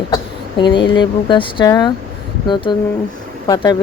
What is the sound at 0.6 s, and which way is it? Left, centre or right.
Speech, centre.